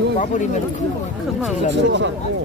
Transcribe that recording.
와버리면 큰 거.